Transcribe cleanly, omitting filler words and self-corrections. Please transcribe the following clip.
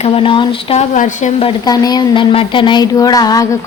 Non stop వర్షం పడుతూనే ఉందన్నమాట. నైట్ కూడా ఆగ.